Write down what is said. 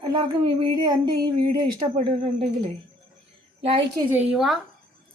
എല്ലാവർക്കും എന്റെ ഈ വീഡിയോ ഇഷ്ടപ്പെട്ടിട്ടുണ്ടെങ്കിൽ ലൈക്ക് ചെയ്യുക.